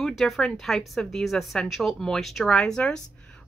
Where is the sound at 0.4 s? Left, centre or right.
Centre.